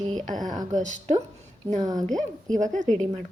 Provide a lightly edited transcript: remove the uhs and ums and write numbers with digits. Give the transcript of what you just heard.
ಆಗೋಷ್ಟು ನಾಗೆ ಇವಾಗ ರೆಡಿ.